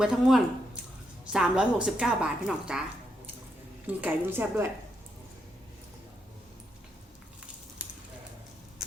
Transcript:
ทั้งมวล369 บาทพี่น้องจ๋า มีไก่วิงแซ่บด้วย